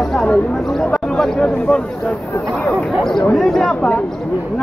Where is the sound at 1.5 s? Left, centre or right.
Centre.